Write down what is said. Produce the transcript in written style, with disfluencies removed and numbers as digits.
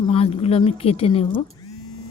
মাছগুলো আমি কেটে নেব।